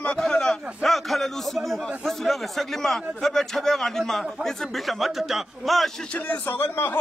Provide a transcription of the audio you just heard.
Makhala yakhalela uZulu, uZulu engesekulima ebethe bengalima insimbi idla amadoda mashishilizwa kwelimaho.